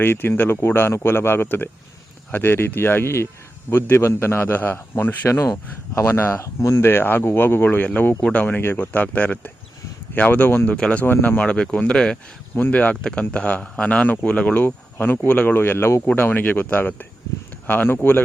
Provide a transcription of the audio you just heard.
ರೀತಿಯಿಂದಲೂ ಕೂಡ ಅನುಕೂಲವಾಗುತ್ತದೆ. ಅದೇ ರೀತಿಯಾಗಿ ಬುದ್ಧಿವಂತನಾದ ಮನುಷ್ಯನು ಅವನ ಮುಂದೆ ಆಗು ಹೋಗುಗಳು ಎಲ್ಲವೂ ಕೂಡ ಅವನಿಗೆ ಗೊತ್ತಾಗ್ತಾ ಇರುತ್ತೆ. ಯಾವುದೋ ಒಂದು ಕೆಲಸವನ್ನು ಮಾಡಬೇಕು ಅಂದರೆ ಮುಂದೆ ಆಗ್ತಕ್ಕಂತಹ ಅನಾನುಕೂಲಗಳು, ಅನುಕೂಲಗಳು ಎಲ್ಲವೂ ಕೂಡ ಅವನಿಗೆ ಗೊತ್ತಾಗುತ್ತೆ. ಆ ಅನುಕೂಲ.